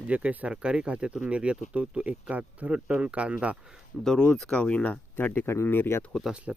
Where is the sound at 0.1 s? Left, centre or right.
Right.